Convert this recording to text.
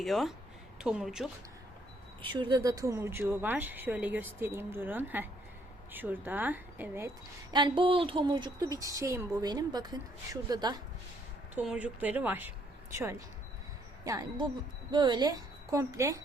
Tomurcuk. Şurada da tomurcuğu var. Şöyle göstereyim, durun. Heh. Şurada. Evet. Yani bol tomurcuklu bir çiçeğim bu benim. Bakın şurada da tomurcukları var. Şöyle. Yani bu böyle komple.